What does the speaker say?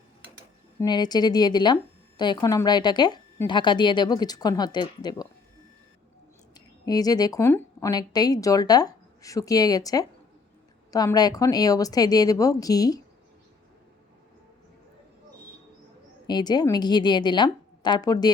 নেড়ে চেড়ে দিয়ে দিলাম। তো এখন আমরা এটাকে ঢাকা দিয়ে দেব, কিছুক্ষণ হতে দেব। এই যে দেখুন অনেকটাই জলটা শুকিয়ে গেছে। তো আমরা এখন এই অবস্থায় দিয়ে দেব ঘি। এই যে আমি ঘি দিয়ে দিলাম। তারপর দিয়ে